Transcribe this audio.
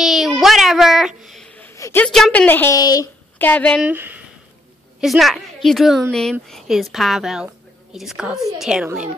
Whatever. Just jump in the hay, Kevin. His real name is Pavel. He just calls his channel name.